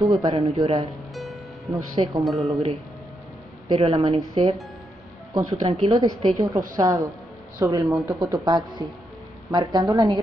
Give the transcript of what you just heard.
Tuve para no llorar, no sé cómo lo logré, pero al amanecer, con su tranquilo destello rosado sobre el monte Cotopaxi, marcando la negra